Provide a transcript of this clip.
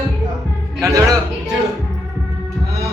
ఇక్కడ చూడు. చూడు.